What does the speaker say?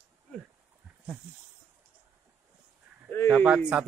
Dapat satu.